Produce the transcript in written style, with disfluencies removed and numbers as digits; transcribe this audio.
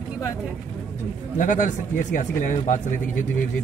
की बात है। लगातार ये सियासी गलियारे में बात चल रही थी कि युद्धवीर जी।